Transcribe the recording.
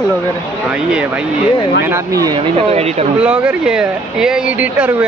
Blogger है। हाँ ये है भाई, ये मैन आदमी है भाई, मैं तो एडिटर हूँ। ब्लॉगर ये है, ये एडिटर हुए।